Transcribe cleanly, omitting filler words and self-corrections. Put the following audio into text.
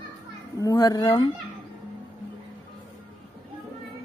Muharram.